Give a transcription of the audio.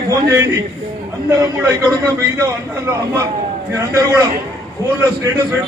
Phone చేయండి. అందరం కూడా ఇక్కడ ఉన్న మిగతా అన్నలు, అమ్మ, మీరందరూ కూడా ఫోన్ లో స్టేటస్.